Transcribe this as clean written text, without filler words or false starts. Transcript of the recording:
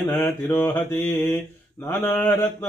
తిరోహతి. నానారత్న.